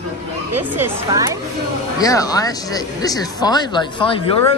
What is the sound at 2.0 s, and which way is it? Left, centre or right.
Speech, centre.